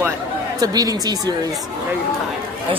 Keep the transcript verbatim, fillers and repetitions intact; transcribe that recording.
What? To beating T-Series. No, you're not.